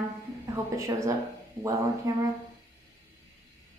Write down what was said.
I hope it shows up well on camera.